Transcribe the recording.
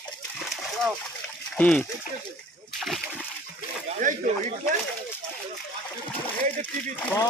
হুম।